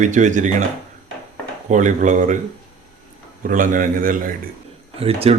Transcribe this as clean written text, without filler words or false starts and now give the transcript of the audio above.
വേവിച്ച് വെച്ചിരിക്കണ കോളിഫ്ലവർ, ഉരുളൻകിഴങ്ങ് ഇതെല്ലാം ഇട്. ഇച്ചിരി.